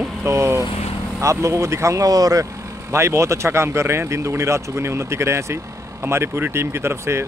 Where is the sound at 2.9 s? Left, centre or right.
Right.